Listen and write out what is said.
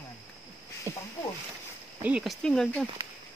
Iya, kasih tinggal tuh.